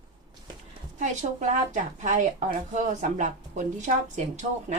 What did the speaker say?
ไพ่โชคลาภจากไพ่ Oracle สำหรับคนที่ชอบเสี่ยงโชคนะ